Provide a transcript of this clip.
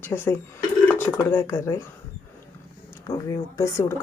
వచ్చేసి చిక్కుడుకాయ కర్రీ. అవి ఉప్పేసి.